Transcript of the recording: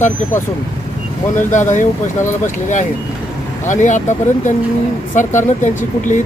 तारखेपासून मनोज दादा हे उपोषणाला बसलेले आहेत आणि आतापर्यंत त्यांनी सरकारनं त्यांची कुठलीही